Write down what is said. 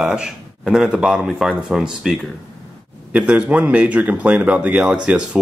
And then at the bottom we find the phone's speaker. If there's one major complaint about the Galaxy S4,